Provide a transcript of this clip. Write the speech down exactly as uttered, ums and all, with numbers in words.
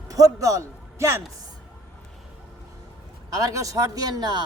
Football games. আবার কেউ short দিয়েন না।